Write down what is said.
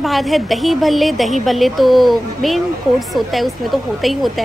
बाद है दही बल्ले। दही बल्ले तो मेन कोर्स होता है, उसमें तो होता ही होता है।